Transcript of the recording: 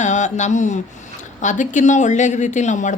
ನಮ್ಮ ಅದಕ್ಕಿಂತ ಒಳ್ಳೆಯ ರೀತಿಲಿ ನಾವು.